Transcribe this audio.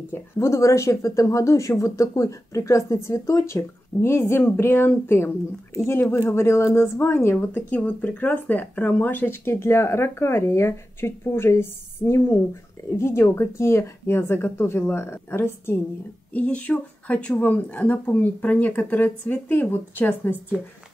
Буду выращивать в этом году еще вот такой прекрасный цветочек мезембриантемум. Еле выговорила название. Вот такие вот прекрасные ромашечки для рокария. Я чуть позже сниму видео, какие я заготовила растения. И еще хочу вам напомнить про некоторые цветы. Вот в частности,